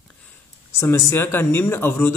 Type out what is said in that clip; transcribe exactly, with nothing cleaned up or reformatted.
समस्या का निम्न अवरोधों।